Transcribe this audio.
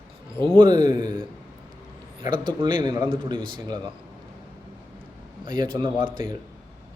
ஒவ்வொரு இடத்துக்குள்ளேயும் நடந்துக்கூடிய விஷயங்களை தான் ஐயா சொன்ன வார்த்தைகள்.